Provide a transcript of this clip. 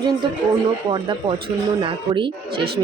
পর্যন্ত কোনো পর্দা পছন্দ না করেই শেষ।